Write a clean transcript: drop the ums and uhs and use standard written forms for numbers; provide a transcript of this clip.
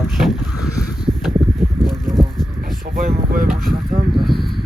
Sobayı mobayı boşaltalım da.